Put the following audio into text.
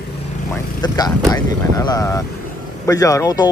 Máy tất cả máy thì phải nói là bây giờ ô tô.